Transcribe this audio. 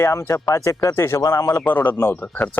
आमच्या 5 एकरच्या हिशोबाने आम्हाला परवडत नव्हतं खर्च.